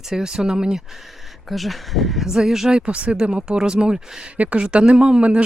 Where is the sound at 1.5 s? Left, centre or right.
Centre.